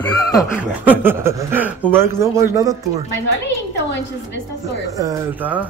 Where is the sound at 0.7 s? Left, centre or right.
Centre.